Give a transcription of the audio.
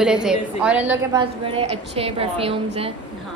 और इन लोग के पास बड़े अच्छे परफ्यूम्स हैं।